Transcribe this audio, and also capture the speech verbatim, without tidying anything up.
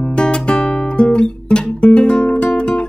(no speech)